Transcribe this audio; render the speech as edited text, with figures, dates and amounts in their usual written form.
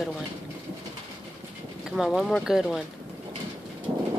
Good one. Come on, one more good one.